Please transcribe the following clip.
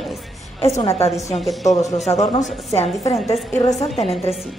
Es una tradición que todos los adornos sean diferentes y resalten entre sí.